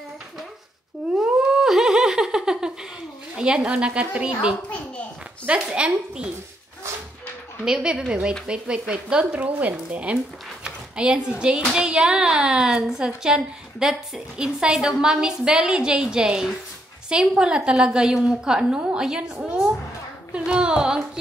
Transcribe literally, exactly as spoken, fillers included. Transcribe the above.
Woo! Ayan, oh, naka three D. Open it. That's empty. Baby, baby, wait, wait, wait, wait. Don't ruin them. Ayan, si J J yan. Sa tiyan. That's inside of mommy's belly, J J. Same pala talaga yung mukha, no? Ayan, oh. Hello, ang cute.